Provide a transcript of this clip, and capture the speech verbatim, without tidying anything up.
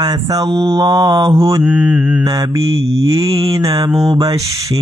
Allahu an-nabiyyina mubasysyirin.